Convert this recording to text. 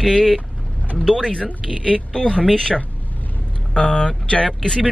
कि दो रीज़न कि एक तो हमेशा चाहे आप किसी भी